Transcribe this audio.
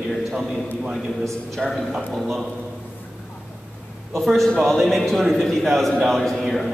Here and tell me if you want to give this charming couple a loan. Well, first of all, they make $250,000 a year on